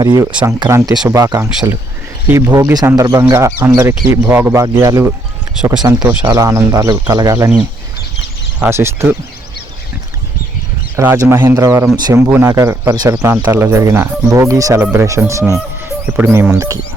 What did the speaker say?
మరియు సంక్రాంతి శుభాకాంక్షలు. ఈ భోగి సందర్భంగా అందరికీ భోగభాగ్యాలు, సుఖ సంతోషాలు, ఆనందాలు కలగాలని ఆశిస్తూ రాజమహేంద్రవరం శంభునగర్ పరిసర ప్రాంతాల్లో జరిగిన భోగి సెలబ్రేషన్స్ని ఇప్పుడు మీ ముందుకి.